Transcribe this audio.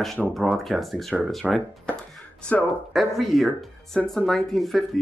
National Broadcasting Service, right? So every year since the 1950s,